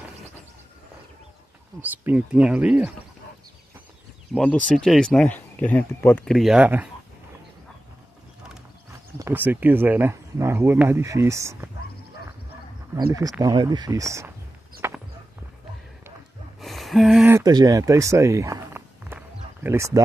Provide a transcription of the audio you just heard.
Uns pintinhos ali. O bom do sítio é isso, né? Que a gente pode criar o que você quiser, né? Na rua é mais difícil. Mais difícil não, é difícil. Eita, gente, é isso aí. Felicidade.